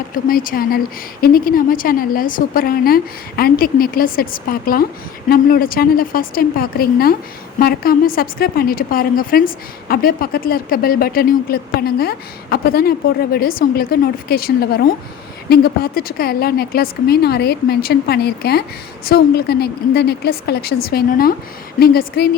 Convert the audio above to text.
To my channel. இன்றைக்கி நம்ம சேனலில் சூப்பரான antique necklace sets பார்க்கலாம். நம்மளோட சேனலை ஃபஸ்ட் டைம் பார்க்குறீங்கன்னா மறக்காமல் சப்ஸ்கிரைப் பண்ணிவிட்டு பாருங்கள் ஃப்ரெண்ட்ஸ். அப்படியே பக்கத்தில் இருக்க பெல் பட்டனையும் கிளிக் பண்ணுங்கள். அப்போ தான் நான் போடுற வீடியோஸ் உங்களுக்கு நோட்டிஃபிகேஷனில் வரும். நீங்கள் பார்த்துட்ருக்க எல்லா நெக்லஸ்க்குமே நான் ரேட் மென்ஷன் பண்ணியிருக்கேன். ஸோ உங்களுக்கு இந்த நெக்லஸ் கலெக்ஷன்ஸ் வேணும்னா நீங்கள் ஸ்க்ரீனில்